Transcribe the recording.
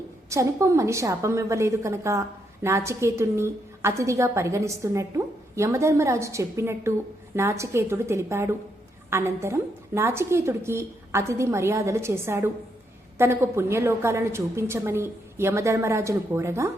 చనిపోమ్మని శాపమివ్వలేదు కనుక నాచికేతుణ్ణి అతిథిగా పరిగణిస్తున్నట్టు యమధర్మరాజు చెప్పినట్టు నాచికేతుడు తెలిపాడు. అనంతరం నాచికేతుడికి అతిథి మర్యాదలు చేశాడు. తనకు పుణ్యలోకాలను చూపించమని యమధర్మరాజును కోరగా.